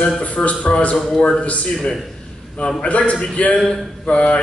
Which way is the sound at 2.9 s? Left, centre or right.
Left.